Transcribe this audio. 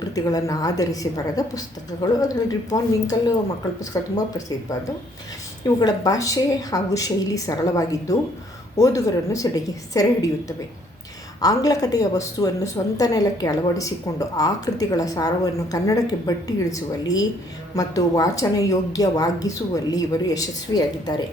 ಕೃತಿಗಳನ್ನು ಆಧರಿಸಿ ಬರೆದ ಪುಸ್ತಕಗಳು. ಅದರಲ್ಲಿ ರಿಪ್ ವಾನ್ ವಿಂಕಲ್ ಮಕ್ಕಳ ಪುಸ್ತಕ ತುಂಬ ಪ್ರಸಿದ್ಧವಾದ್ದು. ಇವುಗಳ ಭಾಷೆ ಹಾಗೂ ಶೈಲಿ ಸರಳವಾಗಿದ್ದು ಓದುಗರನ್ನು ಸೆರೆ ಹಿಡಿಯುತ್ತವೆ. ಆಂಗ್ಲ ಕಥೆಯ ವಸ್ತುವನ್ನು ಸ್ವಂತ ನೆಲಕ್ಕೆ ಅಳವಡಿಸಿಕೊಂಡು ಆ ಕೃತಿಗಳ ಸಾರವನ್ನು ಕನ್ನಡಕ್ಕೆ ಬಟ್ಟಿ ಇಳಿಸುವಲ್ಲಿ ಮತ್ತು ವಾಚನಯೋಗ್ಯವಾಗಿಸುವಲ್ಲಿ ಇವರು ಯಶಸ್ವಿಯಾಗಿದ್ದಾರೆ.